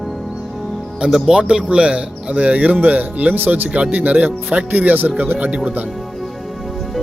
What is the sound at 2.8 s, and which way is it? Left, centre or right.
Speech, right.